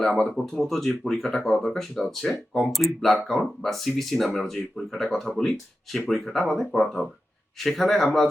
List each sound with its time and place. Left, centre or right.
0.0 s speech: centre